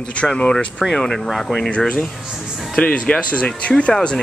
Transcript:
To Trend Motors, pre-owned in Rockaway, New Jersey. Today's guest is a 2000.